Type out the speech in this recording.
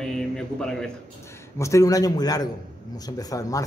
Me ocupa la cabeza. Hemos tenido un año muy largo, hemos empezado en marzo.